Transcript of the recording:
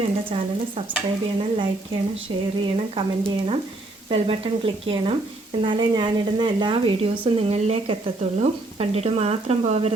എന്റെ channel subscribe ചെയ്യണം, like ചെയ്യണം, ഷെയർ ചെയ്യണം, കമൻറ്റ് ചെയ്യണം, bell button click ചെയ്യണം. എന്നാലേ ഞാനിടുന്ന എല്ലാ വീഡിയോസും നിങ്ങളിലേക്ക് എത്തത്തുള്ളൂ. കണ്ടിട്ട് മാത്രം പോകരുത്.